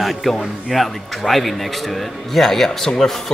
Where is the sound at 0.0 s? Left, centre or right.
Centre.